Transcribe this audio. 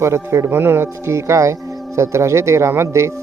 परतफेड म्हणूनच की काय 1713मध्ये.